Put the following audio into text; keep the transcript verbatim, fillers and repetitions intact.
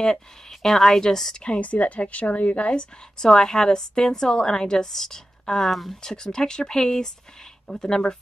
And I just, can you see that texture on there, you guys? So I had a stencil and I just um, took some texture paste with the number